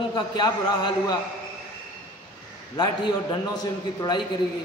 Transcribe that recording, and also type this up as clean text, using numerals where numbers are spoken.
का क्या बुरा हाल हुआ, लाठी और डंडों से उनकी तुड़ाई करी गई।